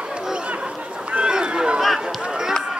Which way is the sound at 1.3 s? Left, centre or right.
Right.